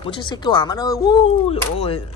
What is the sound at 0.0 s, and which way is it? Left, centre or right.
Speech, centre.